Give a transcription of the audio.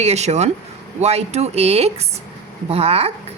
Integration Y to x ভাগ।